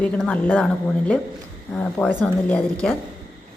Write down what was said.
ഉപയോഗിക്കുന്നത് നല്ലതാണ് കൂനിൽ, പോയ്സൺ ഒന്നും ഇല്ലാതിരിക്കാൻ.